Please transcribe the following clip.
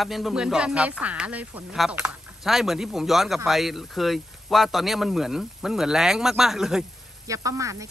เน้นบำรุง เหมือนเดือน ดอกครับ เมษาเลยฝนไม่ ครับ ตกอ่ะ ใช่เหมือนที่ผมย้อนกลับไปเคยว่าตอนนี้มันเหมือนแล้งมากๆเลย อย่าประมาทใน